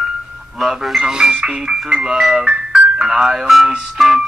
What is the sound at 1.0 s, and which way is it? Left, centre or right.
Speech, centre.